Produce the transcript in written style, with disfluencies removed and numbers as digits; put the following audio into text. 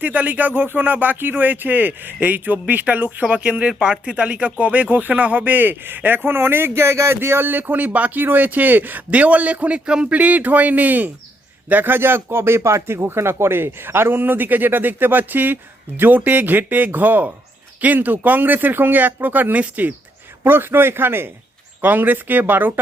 তালিকা ঘোষণা বাকি রয়েছে। এই 24টা লোকসভা কেন্দ্রের প্রার্থী তালিকা কবে ঘোষণা হবে? এখন অনেক জায়গায় দেওয়াল লেখনী বাকি রয়েছে, দেওয়াল লেখনী কমপ্লিট হয়নি। দেখা যাক কবে প্রার্থী ঘোষণা করে। আর অন্যদিকে যেটা দেখতে পাচ্ছি, জোটে ঘেটে ঘ, কিন্তু কংগ্রেসের সঙ্গে এক প্রকার নিশ্চিত। প্রশ্ন এখানে, কংগ্রেসকে 12টা।